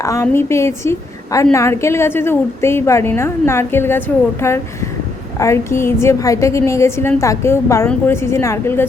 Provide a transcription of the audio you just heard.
আমই পেয়েছি। আর নারকেল গাছে তো উঠতেই পারি না, নারকেল গাছে ওঠার আর কি যে ভাইটাকে নিয়ে গেছিলাম তাকেও বারণ করেছি যে নারকেল গাছ।